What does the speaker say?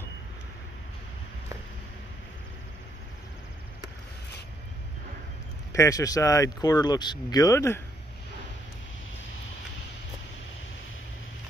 Passenger side quarter looks good.